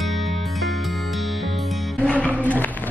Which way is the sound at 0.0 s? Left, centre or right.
Centre.